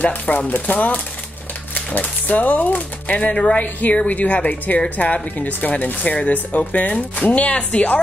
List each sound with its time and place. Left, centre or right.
0.0 s speech: left
3.2 s speech: left
3.5 s speech: left
5.9 s speech: left